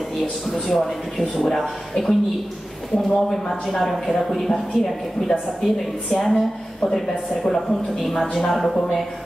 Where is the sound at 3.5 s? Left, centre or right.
Centre.